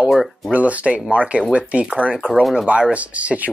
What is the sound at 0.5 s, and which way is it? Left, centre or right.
Speech, right.